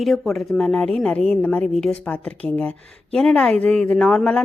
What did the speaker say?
Video போடுறதுக்கு முன்னாடி நிறைய இந்த மாதிரி வீடியோஸ் பார்த்துருக்கீங்க. என்னடா இது நார்மலாக.